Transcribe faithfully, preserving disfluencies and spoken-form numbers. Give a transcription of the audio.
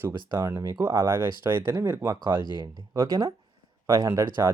చూపిస్తామండి మీకు. అలాగా ఇష్టం అయితేనే మీరు మాకు కాల్ చేయండి, ఓకేనా? Five hundred charge.